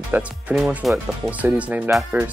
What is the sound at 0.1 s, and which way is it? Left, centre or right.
Speech, right.